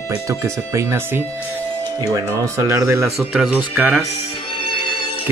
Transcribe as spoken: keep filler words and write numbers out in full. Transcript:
Peto que se peina así. Y bueno, vamos a hablar de las otras dos caras.